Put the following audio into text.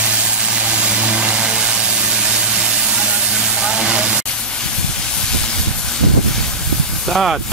Start.